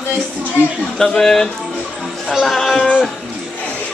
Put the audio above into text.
Jasmine! Hello!